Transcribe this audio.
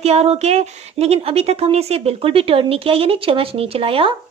तैयार हो गया, लेकिन अभी तक हमने इसे बिल्कुल भी टर्न नहीं किया, यानी चम्मच नहीं चलाया।